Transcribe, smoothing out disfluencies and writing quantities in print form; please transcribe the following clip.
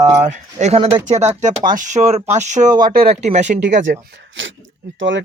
আর এখানে দেখছি এটা একটা 500 ওয়াটের একটি মেশিন, ঠিক আছে। তলে।